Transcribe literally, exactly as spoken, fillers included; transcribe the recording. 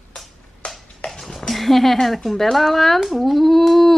Daar komt Bella al aan. Oeh.